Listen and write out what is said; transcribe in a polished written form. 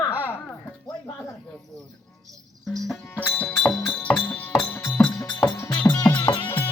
போய் பாக்குறேன்.